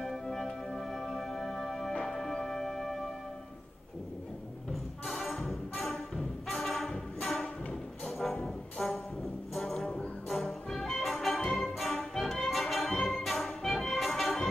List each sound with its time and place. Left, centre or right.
0.0 s music: centre
5.0 s music: centre
8.7 s music: centre
9.8 s music: centre